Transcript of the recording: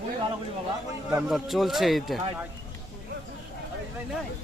দাম দর চলছে এইটা।